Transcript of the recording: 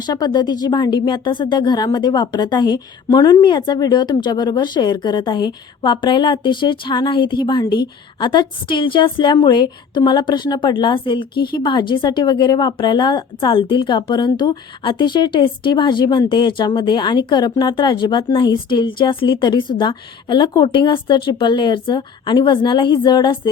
अशा पद्धतीची भांडी मी आता सध्या घरामध्ये वापरत आहे, म्हणून मी याचा व्हिडिओ तुमच्याबरोबर शेअर करत आहे. वापरायला अतिशय छान आहेत ही भांडी. आता स्टीलची असल्यामुळे तुम्हाला प्रश्न पडला असेल की ही भाजीसाठी वगैरे वापरायला चालतील का, परंतु अतिशय टेस्टी भाजी बनते याच्यामध्ये आणि करपणार तर अजिबात नाही. स्टीलची असली तरीसुद्धा याला कोटिंग असतं ट्रिपल लेअरचं आणि वजनालाही जड असते.